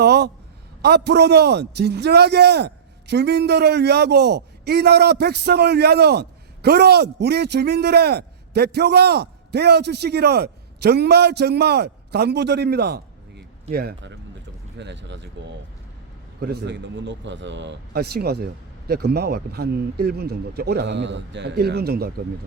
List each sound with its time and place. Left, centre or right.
0.0 s a sound: right
0.8 s a man's voice: right
16.4 s a man's voice: right